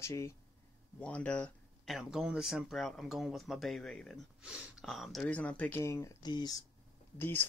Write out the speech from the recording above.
Wanda, and I'm going the simp route. I'm going with my Bay Raven. The reason I'm picking these